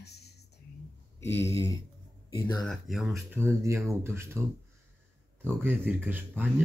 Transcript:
Y nada, llevamos todo el día en autostop. Tengo que decir que España.